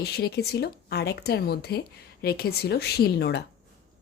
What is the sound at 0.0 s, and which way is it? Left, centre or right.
Speech, left.